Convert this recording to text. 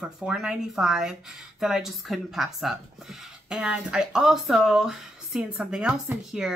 For $4.95 that I just couldn't pass up. And I also seen something else in here.